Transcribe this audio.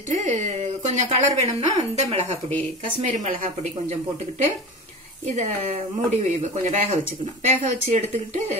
கொஞ்சம் கலர் வேணும்னா இந்த மிளகாய் பொடி, காஷ்மீரி மிளகாய் பொடி கொஞ்சம் போட்டுக்கிட்டு இதை மூடி கொஞ்சம் வேக வச்சுக்கணும். வேக வச்சு எடுத்துக்கிட்டு.